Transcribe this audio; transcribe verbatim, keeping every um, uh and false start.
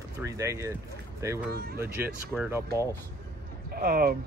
Three they hit, they were legit squared up balls. Um,